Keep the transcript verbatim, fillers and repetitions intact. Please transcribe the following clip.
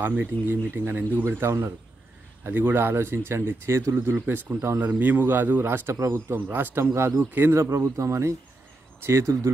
ఆ మీటింగ్ ఈ మీటింగ్ అని ఎందుకు పెడతా ఉన్నారు? అది కూడా ఆలోచించండి. చేతులు దులిపేసుకుంటా ఉన్నారు. మేము కాదు రాష్ట్ర ప్రభుత్వం, రాష్ట్రం కాదు కేంద్ర ప్రభుత్వం అని చేతులు దులిప.